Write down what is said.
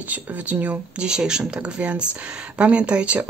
W dniu dzisiejszym. Tak więc pamiętajcie.